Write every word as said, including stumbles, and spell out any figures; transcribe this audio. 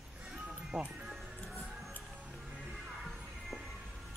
Po.